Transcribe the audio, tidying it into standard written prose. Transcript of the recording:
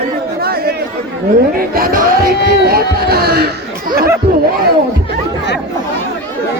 ওরে দাদা, একটু ও দাদা, একটু ও।